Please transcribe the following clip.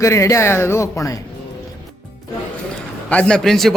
કરીને હેડ્યા આવ્યા હતા. પણ આજના પ્રિન્સિપલ.